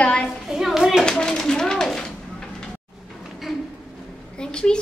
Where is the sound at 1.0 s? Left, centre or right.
Centre.